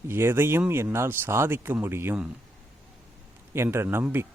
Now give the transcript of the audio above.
எதையும் என்னால் சாதிக்க முடியும் என்ற நம்பிக்கை.